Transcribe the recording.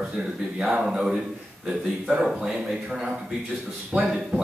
Representative Biviano noted that the federal plan may turn out to be just a splendid plan.